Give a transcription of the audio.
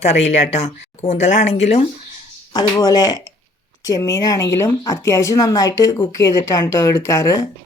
അറിയില്ല കേട്ടോ. കൂന്തലാണെങ്കിലും അതുപോലെ ചെമ്മീനാണെങ്കിലും അത്യാവശ്യം നന്നായിട്ട് കുക്ക് ചെയ്തിട്ടാണ് കേട്ടോ എടുക്കാറ്.